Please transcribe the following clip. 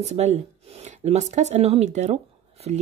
بالنسبة للماسكات انهم يداروا.